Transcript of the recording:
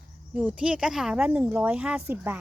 อยู่ที่กระถางละ150 บาท